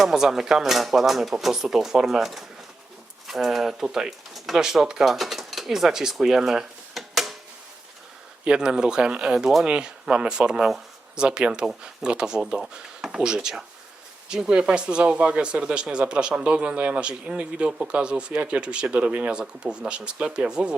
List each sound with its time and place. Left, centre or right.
0.0 s speech: centre
8.4 s speech: centre